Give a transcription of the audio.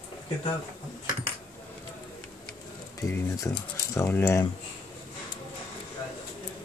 Периметр вставляем.